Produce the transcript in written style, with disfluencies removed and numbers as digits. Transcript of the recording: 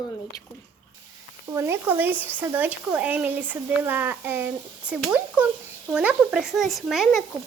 Полуничку. Вони колись в садочку Емілі садила цибульку, і вона попросилась в мене.